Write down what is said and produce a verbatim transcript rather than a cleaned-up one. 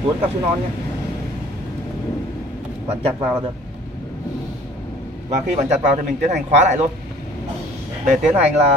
Cuốn cao su non nhé. Bạn chặt vào là được. Và khi bạn chặt vào thì mình tiến hành khóa lại luôn. Để tiến hành là.